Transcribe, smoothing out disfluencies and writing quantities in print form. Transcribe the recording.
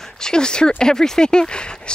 She goes through everything.